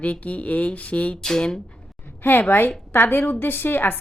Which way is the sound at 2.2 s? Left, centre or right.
Left.